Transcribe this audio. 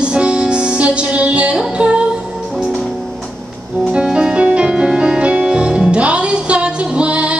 Such a little girl, and all these thoughts of when.